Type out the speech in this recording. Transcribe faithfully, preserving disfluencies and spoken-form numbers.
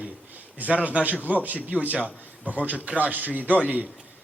І зараз наші хлопці б'ються, бо хочуть кращої долі.